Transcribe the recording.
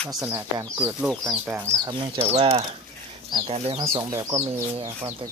ลักษณะการเกิดโรคต่างๆนะครับ เนื่องจากว่าการเลี้ยงทั้งสองแบบก็มีความแตก